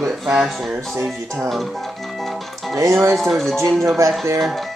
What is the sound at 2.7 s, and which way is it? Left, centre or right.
Speech, right.